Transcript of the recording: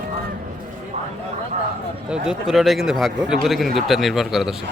তবে দুধ পুরোটাই কিন্তু ভাগ্য, উপরে কিন্তু দুধটা নির্ভর করে দর্শক।